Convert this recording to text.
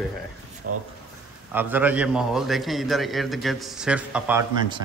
है। और आप ज़रा ये माहौल देखें, इधर इर्द गिर्द सिर्फ अपार्टमेंट्स हैं।